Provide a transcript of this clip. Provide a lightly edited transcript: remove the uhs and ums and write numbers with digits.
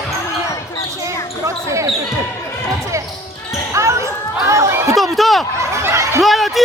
그렇지. 그렇지. 아우, 아우. 붙어, 붙어! 루아야, 뛰어!